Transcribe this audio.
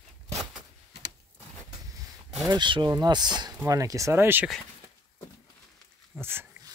Дальше у нас маленький сарайчик. Вот.